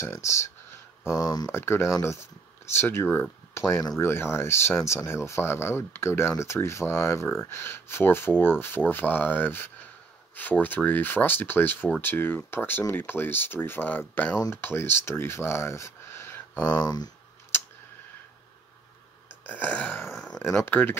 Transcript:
Sense. I'd go down to, said you were playing a really high sense on Halo 5. I would go down to 3.5 or 4.4 or 4.5, 4.3. Frosty plays 4.2. Proximity plays 3.5. Bound plays 3.5. An upgraded